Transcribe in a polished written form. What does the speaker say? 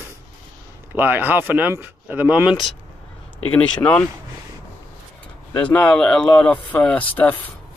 Like half an amp at the moment. Ignition on. There's not a lot of stuff.